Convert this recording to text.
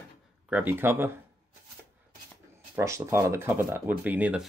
Grab your cover, brush the part of the cover that would be near the